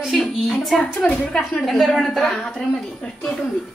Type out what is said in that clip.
കുറച്ച് മതി, ഒരു കഷ്ണം എടുക്കാം. അത്രയും മതി, കഷ്ടിയിട്ട് മതി.